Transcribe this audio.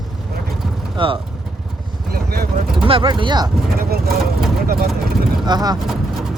ஆ, உண்மை புரட்டு ஐயா. ஆஹா.